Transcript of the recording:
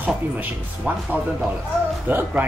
Coffee machine is $1,000. The grinder.